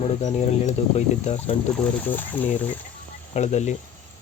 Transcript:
ಹುಡುಗ ನೀರಲ್ಲಿಳಿದು ಕೊಯ್ದಿದ್ದ. ಸೊಂಟದವರೆಗೂ ನೀರು ಹಳ್ಳದಲ್ಲಿ.